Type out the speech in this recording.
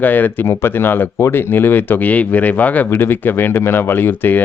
4034 கோடி நிலுவைத் தொகையை விரைவாக விடுவிக்க வேண்டும் என வலியுறுத்தி.